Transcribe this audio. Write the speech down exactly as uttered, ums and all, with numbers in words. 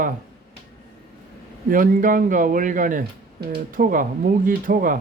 연간과 월간의 토가, 무기토가.